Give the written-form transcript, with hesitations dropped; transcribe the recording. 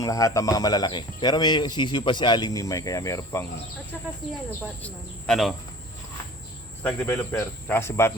Lahat ng mga malalaki. Pero may sisiw pa si Aling Mimay, kaya meron pang At saka si ano, Batman. Ano, stag developer, tsaka si Batman.